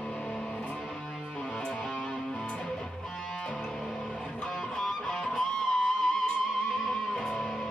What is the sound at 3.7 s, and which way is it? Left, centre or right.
Music, centre.